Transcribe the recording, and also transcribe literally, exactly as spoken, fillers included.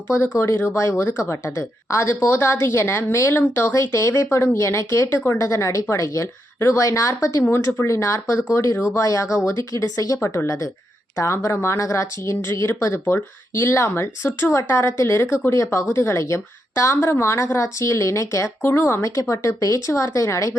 முப்பது கோடி ரூபாய் ஒதுக்கப்பட்டது. அது போதாது என மேலும் தொகை தேவைப்படும் என கேட்டுக்கொண்டதன் அடிப்படையில் ரூபாய் நாற்பத்தி மூன்று புள்ளி நாற்பது கோடி ரூபாயாக ஒதுக்கீடு செய்யப்பட்டுள்ளது. தாம்பரம் மாநகராட்சி இன்று இருப்பது போல் இல்லாமல் சுற்று வட்டாரத்தில் இருக்கக்கூடிய பகுதிகளையும் தாம்பரம் மாநகராட்சியில் இணைக்க குழு அமைக்கப்பட்டு பேச்சுவார்த்தை நடைபெற்று.